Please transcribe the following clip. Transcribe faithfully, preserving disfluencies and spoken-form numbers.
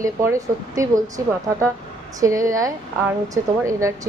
পরে সত্যি বলছি মাথাটা ছেড়ে যায়, আর হচ্ছে তোমার এনার্জি।